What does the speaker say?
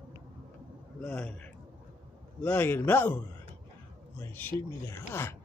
Look at that. Boy, shoot me down. Ah.